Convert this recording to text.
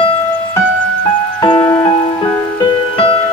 (no speech)